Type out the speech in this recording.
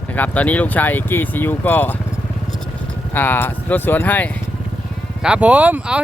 นะครับ ตอนนี้ลูกชายเอกกี้ซียูก็ รถสวนให้ ครับผมเอา